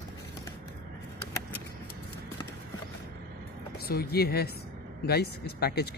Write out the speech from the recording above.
सो ये है गाइस इस पैकेज।